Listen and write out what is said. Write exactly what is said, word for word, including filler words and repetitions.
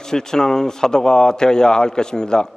실천하는 사도가 되어야 할 것입니다.